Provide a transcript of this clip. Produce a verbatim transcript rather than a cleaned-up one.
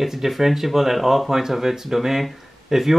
It's differentiable at all points of its domain. If you